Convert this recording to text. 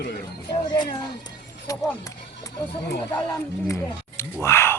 겨울에는 소금, 또 소금도 달라면 줄게. 와우.